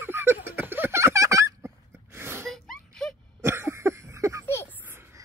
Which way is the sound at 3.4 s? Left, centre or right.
Right.